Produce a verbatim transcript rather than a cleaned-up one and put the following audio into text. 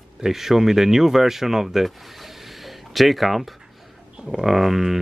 They show me the new version of the J-Camp. Um,